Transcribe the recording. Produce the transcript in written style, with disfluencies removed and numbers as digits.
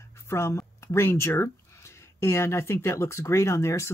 from Ranger. And I think that looks great on there. So